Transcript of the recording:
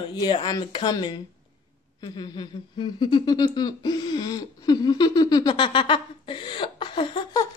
Yeah, I'm coming.